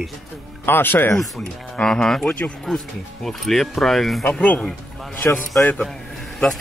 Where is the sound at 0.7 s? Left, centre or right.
Left.